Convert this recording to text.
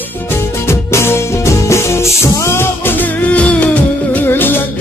सावन।